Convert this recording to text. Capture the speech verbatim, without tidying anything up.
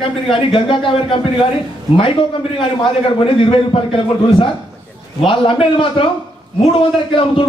Company కానీ, Ganga Kaveri company కానీ, మైకో company కానీ మా దగ్గర కొనేది ఇరవై రూపాయల కిలో కొంటుంది సార్. వాళ్ళు అమ్మేది మాత్రం మూడు వందల కిలో అమ్ముతున్నారు.